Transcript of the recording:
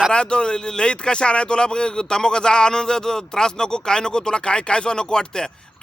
अरे तो लई इतका शहाणा आहे तुला, तंबाखू जा आणून त्रास नको, काय नको तुला, काय काय सुद्धा नको वाटतंय.